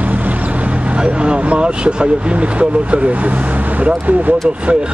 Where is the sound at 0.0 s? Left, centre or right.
Right.